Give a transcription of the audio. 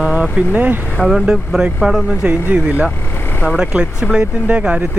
പിന്നെ അതുകൊണ്ട് break പാഡൊന്നും change ചെയ്തില്ല. നമ്മുടെ ക്ലച്ച് പ്ലേറ്റിന്റെ കാര്യത്തിൽ.